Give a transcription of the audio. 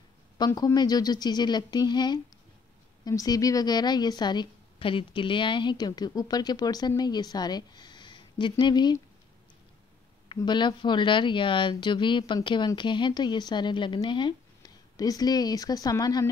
पंखों में जो जो चीज़ें लगती हैं, MCB वगैरह, ये सारी ख़रीद के ले आए हैं, क्योंकि ऊपर के पोर्शन में ये सारे जितने भी बल्ब होल्डर या जो भी पंखे वंखे हैं तो ये सारे लगने हैं, तो इसलिए इसका सामान हमने।